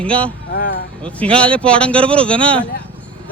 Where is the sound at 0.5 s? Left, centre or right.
Left.